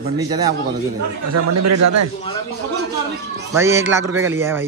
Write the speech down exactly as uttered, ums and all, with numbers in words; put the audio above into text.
मंडी चले आपको पता चलेगा। अच्छा मंडी में रेट ज़्यादा है भाई। एक लाख रुपए का लिया है भाई।